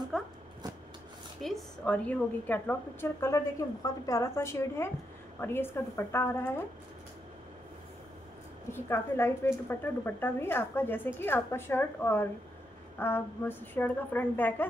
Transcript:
का पीस। और ये होगी catalogue picture. Colour देखिए बहुत ही प्यारा सा शेड है। और ये इसका दुपट्टा आ रहा है, देखिए काफ़ी लाइट वेट दुपट्टा। दुपट्टा भी आपका जैसे कि आपका शर्ट और शर्ट का फ्रंट बैक है।